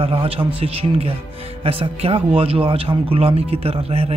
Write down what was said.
राज हमसे छिन गया? ऐसा क्या हुआ जो आज हम गुलामी की तरह रह रहे?